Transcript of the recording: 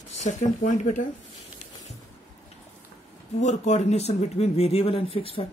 Second point बेटा, poor coordination between variable and fixed factor.